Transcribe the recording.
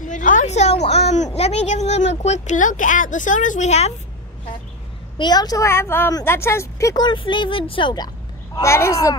Also, let me give them a quick look at the sodas we have. Okay. We also have, that says pickle flavored soda. That is the